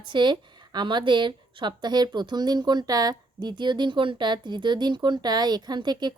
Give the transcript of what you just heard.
আছে আমাদের সপ্তাহের প্রথম দিন কোনটা, দ্বিতীয় দিন কোনটা, তৃতীয় দিন কোনটা, এখান থেকে।